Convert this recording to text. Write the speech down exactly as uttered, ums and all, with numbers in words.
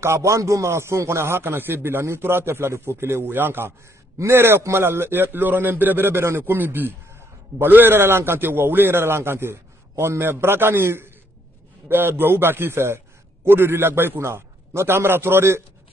K'a bɔ an don ma son kɔnɔ ha kana se bi la, n'i tora tɛ fila de fo kelen o y'an kan. Ne yɛrɛ kuma la lɔrɔnen bɛrɛbɛrɛ bɛrɛ ni komi bi balo yɛrɛ la an kan tɛ wa wuli yɛrɛ la an kan tɛ. Ɔ mɛ baraka ni duwawu b'a k'i fɛ ko dɔ de la gba i kunna, n'o tɛ an bara tɔɔrɔ de.